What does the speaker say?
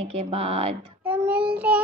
के बाद। तो मिलते।